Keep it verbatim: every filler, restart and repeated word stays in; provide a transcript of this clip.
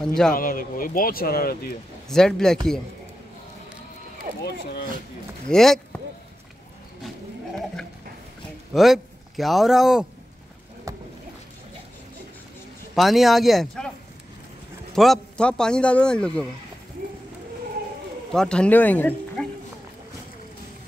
पंजाब। काला देखो, ये बहुत शरारती है। जेड ब्लैक ही है। बहुत शरारती है। एक ओए क्या हो रहा हो? पानी आ गया है, थोड़ा थोड़ा पानी डालो ना इन लोगों के ऊपर, थोड़ा ठंडे होएंगे।